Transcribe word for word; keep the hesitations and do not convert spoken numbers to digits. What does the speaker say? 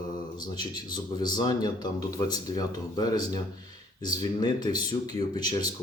Значить, зобов'язання там до двадцять дев'ятого березня звільнити всю Києво-Печерську.